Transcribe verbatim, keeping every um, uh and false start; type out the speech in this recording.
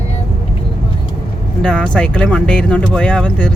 ഉണ്ട്, ആ സൈക്കിളിൽ മണ്ടേ ഇരുന്നുകൊണ്ട് പോയാൽ അവൻ.